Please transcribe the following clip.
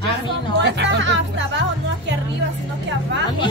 A mí no. Bolsas hasta abajo, no aquí arriba, sino que abajo.